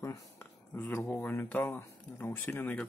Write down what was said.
С другого металла, наверное, усиленный.